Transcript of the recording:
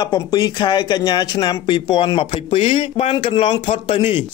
17ខែកញ្ញាឆ្នាំ2022បានកន្លងផុតទៅនេះ។